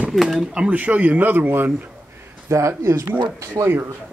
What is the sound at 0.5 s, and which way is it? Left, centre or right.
Speech, centre.